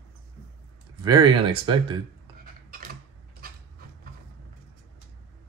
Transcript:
Very unexpected.